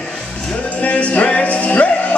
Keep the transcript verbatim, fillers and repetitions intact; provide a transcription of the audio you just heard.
Goodness gracious, great.